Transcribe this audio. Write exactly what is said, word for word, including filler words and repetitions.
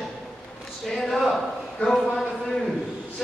Stand up. Go find the food.